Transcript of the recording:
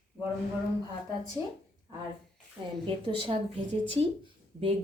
গরম গরম ভাত আছে আর বেতো শাক ভেজেছি।